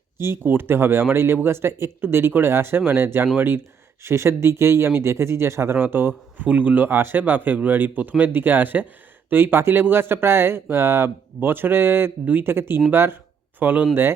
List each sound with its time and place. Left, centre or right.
0.2 s speech: right